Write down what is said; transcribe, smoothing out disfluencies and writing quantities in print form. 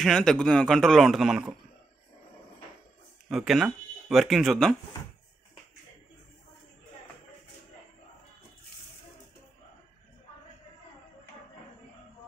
తగ్గుతుంది, కంట్రోల్లో ఉంటుంది మనకు. ఓకేనా, వర్కింగ్ చూద్దాం.